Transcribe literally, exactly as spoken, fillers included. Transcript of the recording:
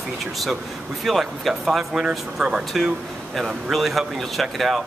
Features. So we feel like we've got five winners for Crowbar two, and I'm really hoping you'll check it out.